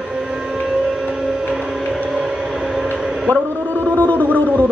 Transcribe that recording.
Waduh.